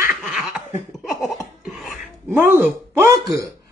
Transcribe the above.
Motherfucker.